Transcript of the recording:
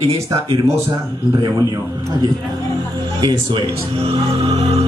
En esta hermosa reunión. Ahí está. Eso es.